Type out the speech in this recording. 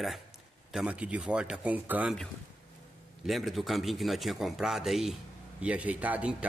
Estamos aqui de volta com o câmbio. Lembra do cambinho que nós tinha comprado aí e ajeitado? Então.